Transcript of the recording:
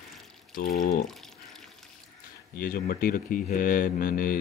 तो ये जो मट्टी रखी है मैंने।